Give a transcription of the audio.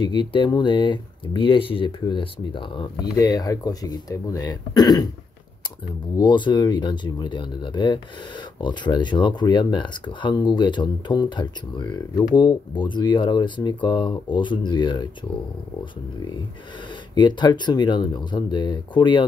이기 때문에 미래 시제 표현했습니다. 미래에 할 것이기 때문에 무엇을 이란 질문에 대한 대답에 A traditional Korean mask, 한국의 전통 탈춤을. 요거 뭐 주의하라 그랬습니까? 어순주의하라 했죠. 어순주의. 이게 탈춤이라는 명사인데 Korean.